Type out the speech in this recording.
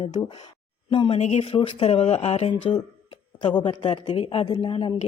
ನಾವು ಮನೆಗೆ fruits ತರುವಾಗ orange ತಗೊಬರ್ತಾ ಇರ್ತೀವಿ. ಅದನ್ನು ನಮಗೆ.